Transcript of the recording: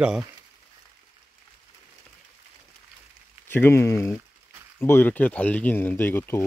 지금 뭐 이렇게 달리기 있는데 이것도.